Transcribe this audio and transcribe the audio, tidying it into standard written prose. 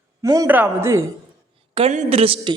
மூன்றாவது கண் திருஷ்டி.